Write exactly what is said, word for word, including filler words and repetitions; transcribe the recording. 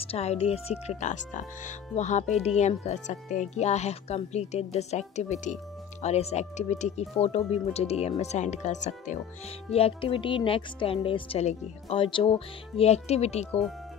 I D है secret आस्था, वहाँ पे डी एम कर सकते हैं कि I have completed this activity और इस एक्टिविटी की फ़ोटो भी मुझे डी एम में सेंड कर सकते हो। ये activity next ten days चलेगी और जो ये एक्टिविटी को।